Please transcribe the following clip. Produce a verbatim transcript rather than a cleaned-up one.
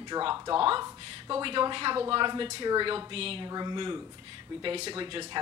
Dropped off, but we don't have a lot of material being removed. We basically just have